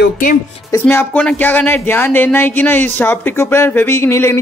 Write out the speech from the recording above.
Okay, इसमें आपको ना क्या करना है, ध्यान देना है कि ना इस शाफ्ट के ऊपर फेविक्विक नहीं लगनी।